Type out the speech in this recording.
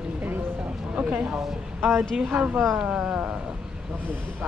Very soft. Okay. Do you have a